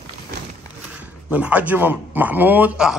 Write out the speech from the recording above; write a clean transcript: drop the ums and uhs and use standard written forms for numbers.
من حجي محمود. أحلى.